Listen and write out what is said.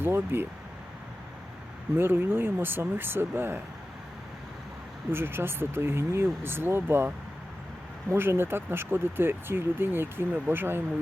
Злобі ми руйнуємо самих себе. Дуже часто той гнів, злоба може не так нашкодити тій людині, якій ми бажаємо.